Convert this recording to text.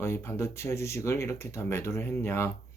반도체 주식을 이렇게 다 매도를 했냐.